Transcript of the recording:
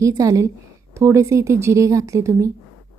चालेल. थोडेसे इथे जिरे घातले तुम्ही.